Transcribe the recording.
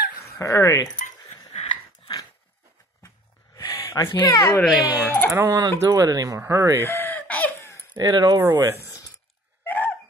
Hurry. I can't do it anymore. I don't want to do it anymore. Hurry. Get it over with.